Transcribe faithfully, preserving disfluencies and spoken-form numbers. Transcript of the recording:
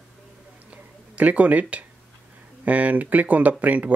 Click on it and click on the print button.